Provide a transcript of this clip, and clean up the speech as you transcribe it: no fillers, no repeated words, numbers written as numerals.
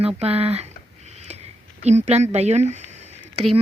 Nagpa implant ba yun? 3.